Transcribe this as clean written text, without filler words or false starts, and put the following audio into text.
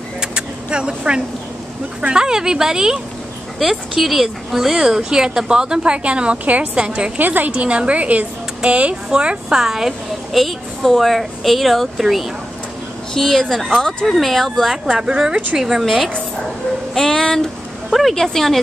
Look friend. Look friend. Hi everybody. This cutie is Blue here at the Baldwin Park Animal Care Center. His ID number is A4584803. He is an altered male black Labrador Retriever mix. And what are we guessing on his